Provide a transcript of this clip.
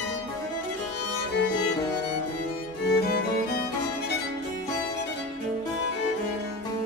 (no speech)